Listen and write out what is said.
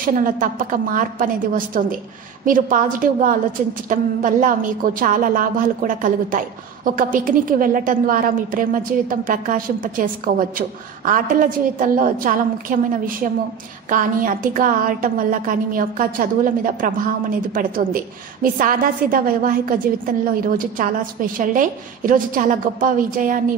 తప్పక మార్పు అనేది వస్తుంది. మీరు పాజిటివ్గా ఆలోచించటం వల్ల మీకు చాలా లాభాలు కూడా కలుగుతాయి. ఒక పిక్నిక్ వెళ్ళటం ద్వారా మీ ప్రేమ జీవితం ప్రకాశింప చేసుకోవచ్చు. ఆటల జీవితంలో చాలా ముఖ్యమైన విషయము, కానీ అతిగా ఆడటం వల్ల కానీ మీ యొక్క చదువుల మీద ప్రభావం అనేది పడుతుంది. మీ సాదాసీదా వైవాహిక జీవితంలో ఈరోజు చాలా స్పెషల్ డే. ఈరోజు చాలా గొప్ప విజయాన్ని.